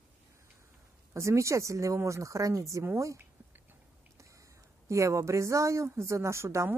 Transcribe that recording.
Замечательно его можно хранить зимой. Я его обрезаю, заношу домой.